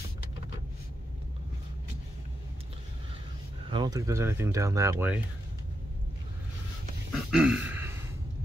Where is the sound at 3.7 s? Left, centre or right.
Centre.